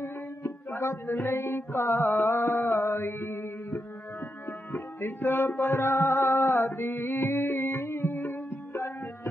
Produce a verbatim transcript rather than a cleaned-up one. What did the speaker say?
गत नहीं पाई, तिस अपराधी।